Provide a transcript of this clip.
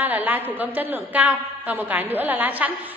Là lai thủ công chất lượng cao và một cái nữa là lai sẵn.